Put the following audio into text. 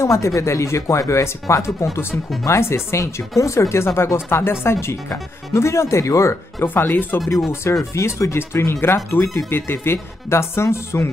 Uma TV da LG com WebOS 4.5 mais recente, com certeza vai gostar dessa dica. No vídeo anterior, eu falei sobre o serviço de streaming gratuito IPTV da Samsung.